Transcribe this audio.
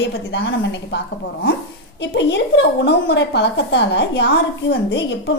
பற்றி தாங்க நம்ம இன்றைக்கி பார்க்க போகிறோம். இப்போ இருக்கிற உணவு முறை பழக்கத்தால் யாருக்கு வந்து எப்போ